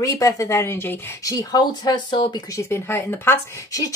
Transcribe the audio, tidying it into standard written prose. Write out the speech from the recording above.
Rebirth of energy. She holds her sword because she's been hurt in the past. She's